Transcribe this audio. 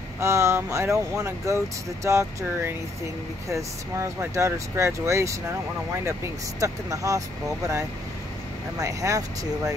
I don't want to go to the doctor or anything because tomorrow's my daughter's graduation. I don't want to wind up being stuck in the hospital, but I might have to.